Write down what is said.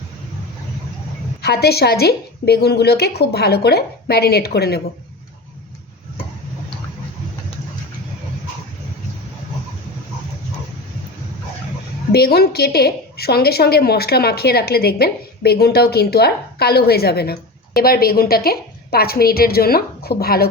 হাতের সাহায্যে বেগুনগুলোকে খুব ভালো করে ম্যারিনেট করে নেব। বেগুন কেটে সঙ্গে সঙ্গে মশলা মাখিয়ে রাখলে দেখবেন বেগুনটাও কিন্তু আর কালো হয়ে যাবে না। এবার বেগুনটাকে 5 মিনিটের জন্য খুব ভালো।